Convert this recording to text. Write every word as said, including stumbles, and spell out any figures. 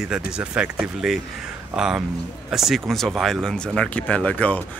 That is effectively um, a sequence of islands, an archipelago.